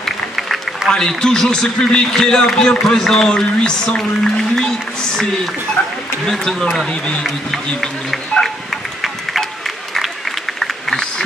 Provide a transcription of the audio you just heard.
Allez, toujours ce public qui est là, bien présent, 808, c'est maintenant l'arrivée de Didier Vignon.